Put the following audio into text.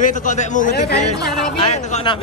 Teko tekmu ngerti. Ayo teko.